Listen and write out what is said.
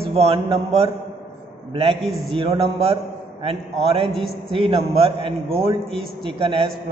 1 number, black is 0 number and orange is 3 number and gold is taken as.